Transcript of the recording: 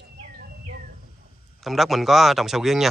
Trong đất mình có trồng sầu riêng nha.